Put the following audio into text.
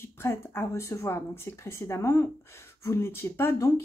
Prête à recevoir. Donc c'est que précédemment, vous ne l'étiez pas, donc.